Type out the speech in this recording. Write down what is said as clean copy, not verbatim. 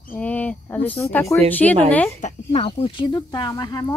É, às vezes não tá curtido, né? Tá, não, curtido tá, mas vai.